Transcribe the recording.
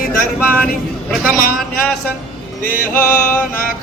धर्माणि प्रथमान्यासन् देह.